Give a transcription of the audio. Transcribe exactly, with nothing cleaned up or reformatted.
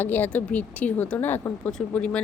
আগে এত ভিড় টিড় হতো না, এখন প্রচুর পরিমাণে।